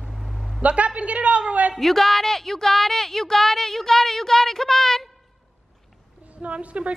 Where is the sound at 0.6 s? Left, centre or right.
Right.